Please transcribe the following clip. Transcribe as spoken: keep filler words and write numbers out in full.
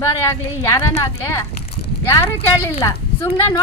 ಬಾರಿ ಆಗ್ಲಿ, ಯಾರನ್ನಾಗ್ಲಿ, ಯಾರು ಕೇಳಲಿಲ್ಲ ಸುಮ್ಮನೆ.